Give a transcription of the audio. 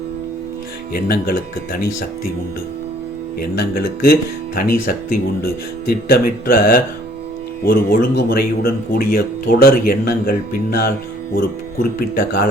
எண்ணங்களுக்கு தனி சக்தி உண்டு. எண்ணங்களுக்கு தனி சக்தி உண்டு. திட்டமிட்ட ஒரு ஒழுங்குமுறையுடன் கூடிய தொடர் எண்ணங்கள் பின்னால் ஒரு குறிப்பிட்ட கால.